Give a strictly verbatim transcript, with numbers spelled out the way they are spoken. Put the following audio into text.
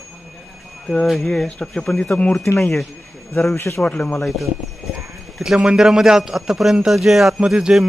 तर हे स्ट्रक्चर, पण तिथं मूर्ती नाही आहे. जरा विशेष वाटलं मला इथं. तिथल्या मंदिरामध्ये आत आत्तापर्यंत जे आतमध्ये जे.